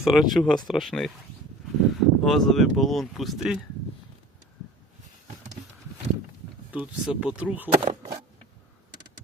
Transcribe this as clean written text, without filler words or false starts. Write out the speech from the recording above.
Срачуга страшний. Газовий балон пустий. Тут все потрухло.